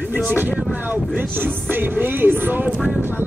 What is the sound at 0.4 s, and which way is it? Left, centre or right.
Speech, right.